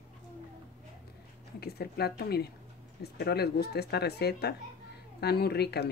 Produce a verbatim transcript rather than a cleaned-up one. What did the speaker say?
Aquí está el plato, miren. Espero les guste esta receta. Están muy ricas.